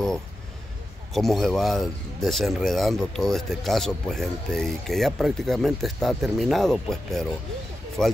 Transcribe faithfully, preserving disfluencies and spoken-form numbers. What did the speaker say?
Cómo se va desenredando todo este caso, pues, gente, y que ya prácticamente está terminado, pues, pero falta.